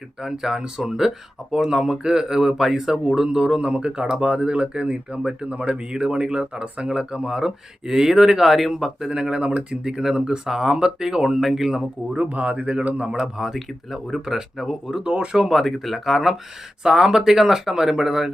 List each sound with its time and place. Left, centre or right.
0.2 s speech: centre; by 9.9 s right
9.9 s speech: centre
12.1 s speech: right
13.1 s speech: right
13.4 s speech: centre
15.0 s speech: right
15.4 s speech: centre